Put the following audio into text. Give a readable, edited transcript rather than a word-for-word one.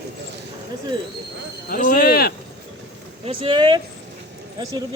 80, 80, 80, 80 રૂપિયા.